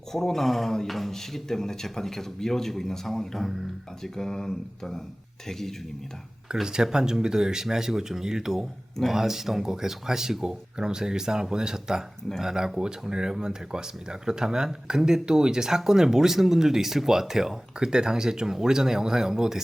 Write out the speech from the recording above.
코로나 이런 시기 때문에 재판이 계속 미뤄지고 있는 상황이라 아직은 일단은 대기 중입니다. 그래서 재판 준비도 열심히 하시고 좀 일도 뭐 하시던 거 계속 하시고 그러면서 일상을 보내셨다라고 정리를 해보면 될 것 같습니다. 그렇다면 근데 또 이제 사건을 모르시는 분들도 있을 것 같아요. 그때 당시에 좀 오래전에 영상이 업로드.